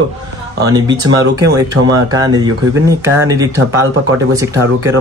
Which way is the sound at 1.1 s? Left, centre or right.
Right.